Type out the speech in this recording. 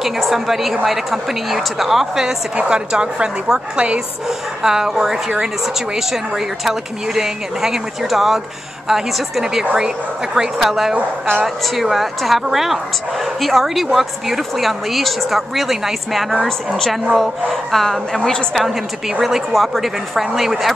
Of somebody who might accompany you to the office if you've got a dog-friendly workplace, or if you're in a situation where you're telecommuting and hanging with your dog, he's just going to be a great fellow to have around. He already walks beautifully on leash. He's got really nice manners in general, and we just found him to be really cooperative and friendly with